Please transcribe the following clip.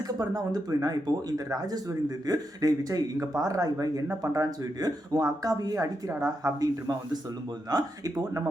அதுக்கப்புறம் தான் வந்து போயினா இப்போ இந்த ராஜேஸ்வரி இருந்துட்டு, டேய் விஜய் இங்க பாருடா இவ என்ன பண்றான்னு சொல்லிட்டு உன் அக்காவையே அடிக்கிறாடா அப்படின்ற மாதிரி வந்து சொல்லும்போது தான் இப்போ நம்ம